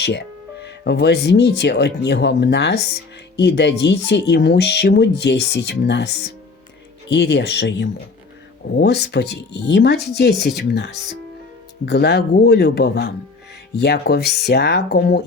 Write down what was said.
Возьмите от него мнас и дадите имущему 10 мнас. И реша ему: Господи, имать 10 мнас. Глаголю бо вам, яко всякому.